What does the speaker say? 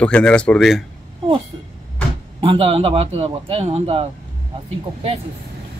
Generas por día? Pues anda barato la botella, anda a 5 pesos.